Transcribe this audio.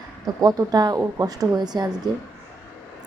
তো কতটা ওর কষ্ট হয়েছে আজকে।